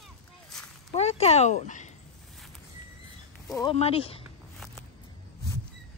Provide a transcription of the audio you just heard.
Workout. Oh, muddy.